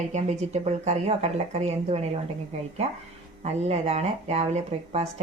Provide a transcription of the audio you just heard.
കഴിക്കാം. വെജിറ്റബിൾ കറിയോ കടലക്കറിയോ എന്ത് വേണേലും ഉണ്ടെങ്കിൽ കഴിക്കാം. നല്ല ഇതാണ്. രാവിലെ ബ്രേക്ക്ഫാസ്റ്റ്.